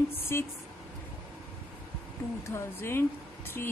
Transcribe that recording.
6 23।